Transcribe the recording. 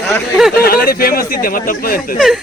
Already famous ಇದ್ದೆ, ಮತ್ತೆ ತಪ್ಪು.